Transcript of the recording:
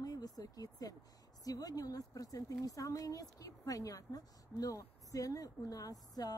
Высокие цены. Сегодня у нас проценты не самые низкие, понятно, но цены у нас